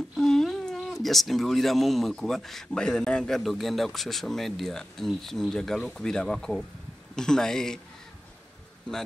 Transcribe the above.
Just mbiwuliramu mmwe, kuba by the nayagadde ogenda ku social media njagala okubirabako, naye.